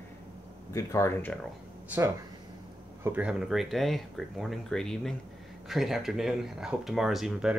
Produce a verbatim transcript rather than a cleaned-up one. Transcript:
Good card in general. So, hope you're having a great day, great morning, great evening, great afternoon, and I hope tomorrow's even better.